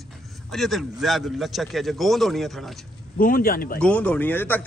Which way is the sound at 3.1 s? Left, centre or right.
Left.